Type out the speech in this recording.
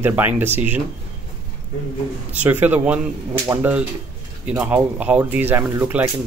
Their buying decision. So if you're the one who wonders, you know, how these diamonds look like in